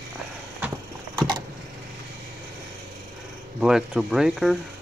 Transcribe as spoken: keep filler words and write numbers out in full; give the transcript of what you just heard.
Black to breaker.